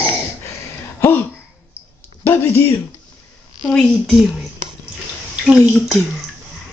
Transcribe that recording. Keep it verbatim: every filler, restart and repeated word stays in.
Oh, Bubba-Doo. What are you doing? What are you doing?